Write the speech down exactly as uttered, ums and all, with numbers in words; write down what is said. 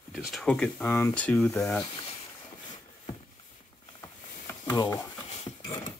Just hook it onto that little